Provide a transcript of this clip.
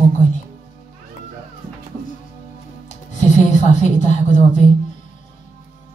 Ko eni. Fēfē fakaafeʻi taha kotoa pē.